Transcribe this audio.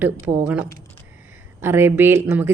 പോകണം. അറേബ്യയിൽ നമുക്ക്.